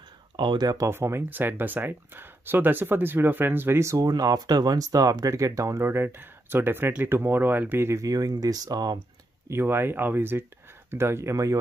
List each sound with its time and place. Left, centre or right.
0.4 s speech: right
0.8 s speech: right
4.1 s speech: right
5.9 s speech: right
9.5 s speech: right